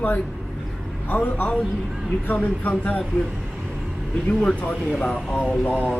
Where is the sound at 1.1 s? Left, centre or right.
Left.